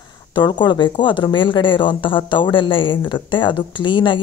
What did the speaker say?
ತೊಳ್ಕೊಳ್ಬೇಕು. ಅದ್ರ ಮೇಲ್ಗಡೆ ಇರುವಂತಹ ತೌಡೆಲ್ಲ ಏನಿರುತ್ತೆ ಅದು ಕ್ಲೀನಾಗಿ.